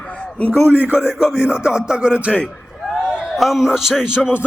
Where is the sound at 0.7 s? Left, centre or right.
Right.